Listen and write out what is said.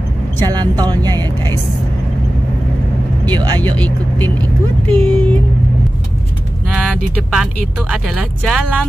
Jalan tolnya ya guys. Yuk ayo ikutin, ikutin. Nah, di depan itu adalah jalan.